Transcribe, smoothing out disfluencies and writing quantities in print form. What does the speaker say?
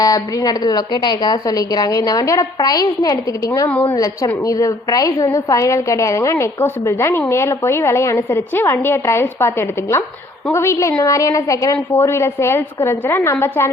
அப்படின்னு இடத்துல லொக்கேட் ஆகிருக்கதா சொல்லிக்கிறாங்க. இந்த வண்டியோட ப்ரைஸ்னு எடுத்துக்கிட்டிங்கன்னா 3 லட்சம். இது ப்ரைஸ் வந்து ஃபைனல் கிடையாதுங்க, நெகோசியபிள் தான். நீங்கள் நேரில் போய் விலையை அனுசரித்து வண்டியை ட்ரையல்ஸ் பார்த்து எடுத்துக்கலாம். உங்கள் வீட்டில் இந்த மாதிரியான second hand four wheeler சேல்ஸ்க்கு இருந்துச்சுன்னா நம்ம சேனல்.